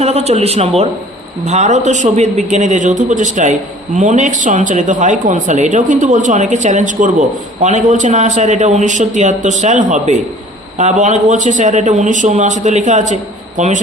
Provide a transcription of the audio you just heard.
দেখো 40 নম্বর, ভারত ও সোভিয়েত বিজ্ঞানীদের যৌথ প্রচেষ্টায় মোনেক্স সঞ্চালিত হয় কোন সালে? এটাও কিন্তু বলছে অনেকে চ্যালেঞ্জ করব, অনেকে বলছে না স্যার এটা 1973 সাল হবে, বা অনেকে বলছে স্যার এটা 1979-তে লেখা আছে। কমিশন।